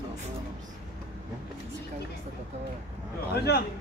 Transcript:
Hocam.